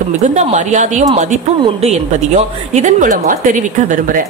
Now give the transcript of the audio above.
மிகுந்த மரியாதையும் மதிப்பும் உண்டு என்பதையும் இதன் மூலமா தெரிவிக்க விரும்புறேன்.